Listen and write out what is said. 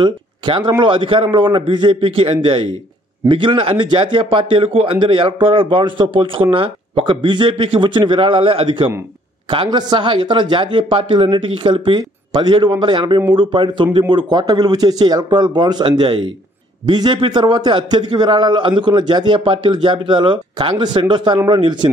కేంద్రంలో అధికారంలో ఉన్న బీజేపీకి అందాయి. మిగిలిన అన్ని జాతీయ పార్టీలకు అందిన ఎలక్టోరల్ బాండ్స్తో పోల్చుకున్న ఒక బీజేపీకి వచ్చిన విరాళాలే అధికం. కాంగ్రెస్ సహా ఇతర జాతీయ పార్టీలన్నిటికీ కలిపి 1783.93 కోట్ల విలువ చేసే ఎలక్టోరల్ బాండ్స్ అందాయి. బీజేపీ తర్వాతే అత్యధిక విరాళాలు అందుకున్న జాతీయ పార్టీల జాబితాలో కాంగ్రెస్ రెండో స్థానంలో నిలిచింది.